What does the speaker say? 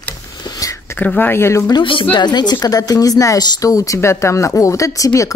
Открываю. Я люблю всегда, знаете, когда ты не знаешь, что у тебя там. О, вот это тебе.